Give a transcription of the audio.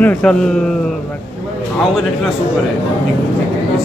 விஷால் அவங்க நடிப்புலாம் சூப்பர்.